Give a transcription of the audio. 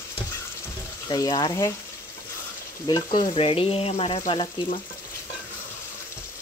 तैयार है, बिल्कुल रेडी है हमारा पालक कीमा।